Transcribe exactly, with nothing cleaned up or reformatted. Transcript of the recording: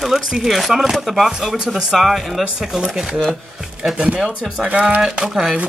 A look-see here. So I'm gonna put the box over to the side and let's take a look at the at the nail tips I got. Okay, we